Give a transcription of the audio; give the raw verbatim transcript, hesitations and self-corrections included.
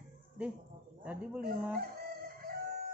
Deh, tadi beli mah.